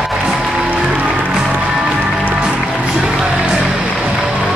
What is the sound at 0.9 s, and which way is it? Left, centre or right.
Music, right.